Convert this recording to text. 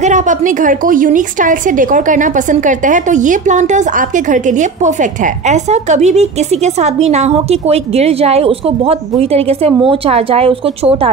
अगर आप अपने घर को यूनिक स्टाइल से डेकोर करना पसंद करते हैं तो ये प्लांटर्स आपके घर के लिए परफेक्ट है। ऐसा कभी भी किसी के साथ भी ना हो कि कोई गिर जाए, उसको बहुत बुरी तरीके से मोच आ जाए, उसको चोट आ।